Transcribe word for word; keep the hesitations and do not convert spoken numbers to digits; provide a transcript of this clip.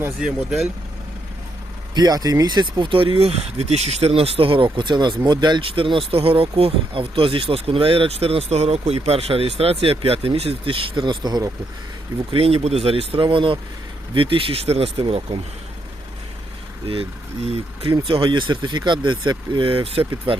У нас є модель. П'ятий місяць, повторюю, дві тисячі чотирнадцятого року. Це у нас модель дві тисячі чотирнадцятого року. Авто зійшло з конвейера дві тисячі чотирнадцятого року і перша реєстрація п'ятий місяць дві тисячі чотирнадцятого року. І в Україні буде зареєстровано дві тисячі чотирнадцятим роком. І, і крім цього, є сертифікат, де це е, все підтверджено.